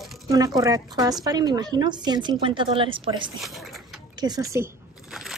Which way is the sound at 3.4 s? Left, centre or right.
Centre.